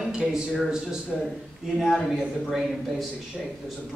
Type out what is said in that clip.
Case here is just the anatomy of the brain in basic shape. There's a